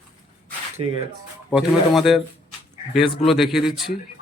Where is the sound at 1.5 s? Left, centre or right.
Centre.